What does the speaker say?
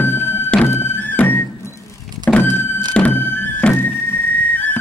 (no speech)